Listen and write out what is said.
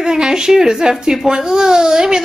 Everything I shoot is f2. Everything.